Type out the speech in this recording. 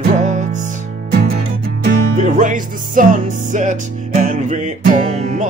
Rots. We raise the sunset and we almost.